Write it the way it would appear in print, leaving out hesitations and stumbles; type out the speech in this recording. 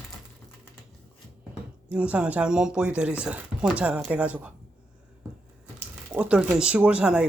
영상을 잘 못 보여드려서 혼자가 돼가지고 꽃들도 시골 사나이.